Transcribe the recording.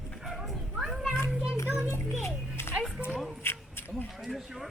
Only one left can do this game. Come on.